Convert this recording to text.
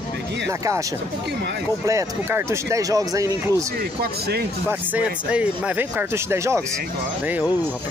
Na caixa? Um pouquinho mais. Completo, com cartucho de 10 jogos ainda incluso. 400. 400. Ei, mas vem com cartucho de 10 jogos? Vem, claro. Vem, ô, rapaz.